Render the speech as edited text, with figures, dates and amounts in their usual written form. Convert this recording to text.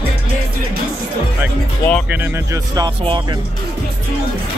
Like walking and then just stops walking.